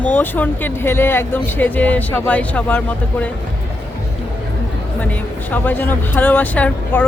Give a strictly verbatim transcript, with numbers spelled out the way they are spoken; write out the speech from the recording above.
মোশনকে ঢেলে একদম সেজে সবাই সবার মতো করে, মানে সবাই যেন ভালোবাসার পর।